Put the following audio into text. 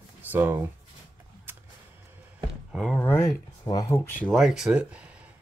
So, all right. Well, I hope she likes it.